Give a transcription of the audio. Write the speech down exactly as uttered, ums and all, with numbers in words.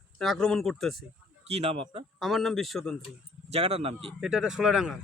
আক্রমণ করতেছে। কি নাম আপনার? আমার নাম বিশ্বতন্ত্রী। জায়গাটার নাম কি? এটা একটা সোলাডাঙ্গা।